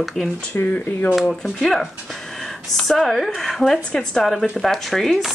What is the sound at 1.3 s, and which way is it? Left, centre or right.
Speech, centre.